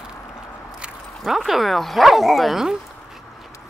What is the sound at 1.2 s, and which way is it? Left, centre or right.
Speech, centre.